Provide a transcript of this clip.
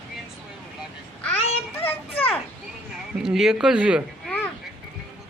આ એક જ છે. એક જ છે. હા.